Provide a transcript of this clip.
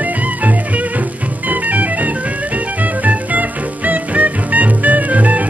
(no speech)